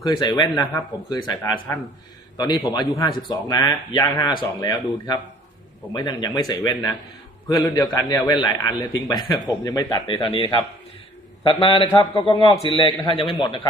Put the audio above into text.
เคยใส่แว่นนะครับ ผมเคยใส่ตาสั้น ตอนนี้ผมอายุ 52 นะฮะย่าง 52 แล้วดูครับ ผมยังไม่ใส่แว่นนะ เพื่อนรุ่นเดียวกันเนี่ยแว่นหลายอันเลยทิ้งไป ผมยังไม่ตัดในตอนนี้ครับ ถัดมานะครับก็งอกสีเหล็กนะฮะยังไม่หมดนะครับ